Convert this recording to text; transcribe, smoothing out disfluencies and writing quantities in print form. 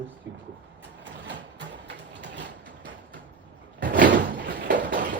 Стінку.